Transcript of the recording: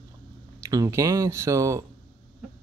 Okay, so.